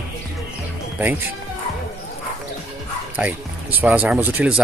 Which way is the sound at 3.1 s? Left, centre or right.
Centre.